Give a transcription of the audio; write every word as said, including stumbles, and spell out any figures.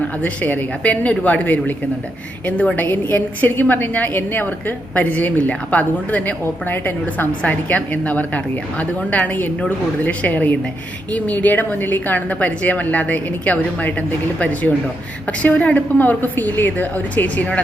അത് ഷെയർ ചെയ്യുക. അപ്പോൾ എന്നെ ഒരുപാട് പേര് വിളിക്കുന്നുണ്ട്. എന്തുകൊണ്ടാണ്? ശരിക്കും പറഞ്ഞു കഴിഞ്ഞാൽ എന്നെ അവർക്ക് പരിചയമില്ല. അപ്പോൾ അതുകൊണ്ട് തന്നെ ഓപ്പണായിട്ട് എന്നോട് സംസാരിക്കാം എന്നവർക്കറിയാം. അതുകൊണ്ടാണ് എന്നോട് കൂടുതൽ ഷെയർ ചെയ്യുന്നത്. ഈ മീഡിയയുടെ മുന്നിൽ ഈ കാണുന്ന പരിചയമല്ലാതെ എനിക്ക് അവരുമായിട്ട് എന്തെങ്കിലും പരിചയമുണ്ടോ? പക്ഷേ ഒരു അടുപ്പം അവർക്ക് ഫീൽ ചെയ്ത് ഒരു ചേച്ചീനോട്.